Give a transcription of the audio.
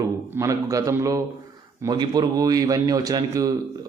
మనకు గతంలో మొగి పురుగు ఇవన్నీ వచ్చడానికి.